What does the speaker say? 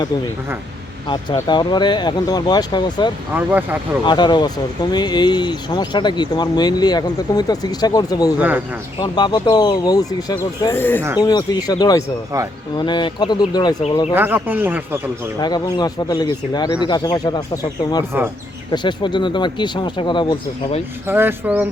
তুমি? হ্যাঁ। আচ্ছা, তারপরে এখন তোমার বয়স কয় বছর? আমার বয়স 18 বছর। 18 বছর। তুমি এই সমস্যাটা কি তোমার মেইনলি? এখন তো তুমি তো চিকিৎসা করছো বহু জায়গায়, হ্যাঁ। তোমার বাবা তো বহু চিকিৎসা করছে, তুমিও চিকিৎসা দৌড়াইছো। হয়। মানে কত দূর দৌড়াইছো বলো তো? ঢাকা পঙ্গু হাসপাতাল করে। ঢাকা পঙ্গু হাসপাতালে গেছিলে, আর এদিকে আশেপাশের রাস্তা সব তোমার। তো শেষ পর্যন্ত তোমার কি সমস্যার কথা বলছে সবাই? শেষ পর্যন্ত।